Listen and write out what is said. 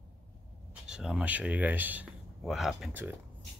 So I'm gonna show you guys what happened to it.